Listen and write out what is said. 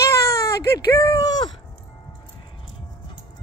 Yeah, good girl.